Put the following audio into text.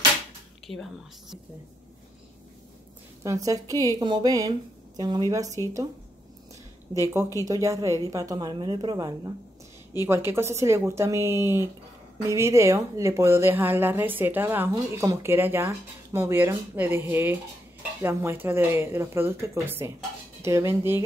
Aquí vamos. Entonces aquí, como ven, tengo mi vasito de coquito ya ready para tomármelo y probarlo. Y cualquier cosa, si les gusta mi video, le puedo dejar la receta abajo. Y como quiera ya, como vieron, le dejé las muestras de los productos que usé. Dios bendiga.